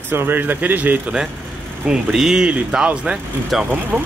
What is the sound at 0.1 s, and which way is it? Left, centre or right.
Speech, right.